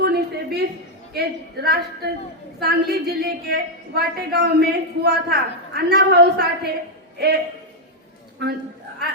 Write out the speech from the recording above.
1920 के राष्ट्र सांगली जिले के वाटेगांव में हुआ था। अन्ना भाऊ साठे।